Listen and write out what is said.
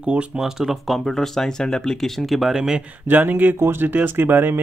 Course master of computer science and application के बारे में जानेंगे, कोर्स डिटेल्स के बारे में।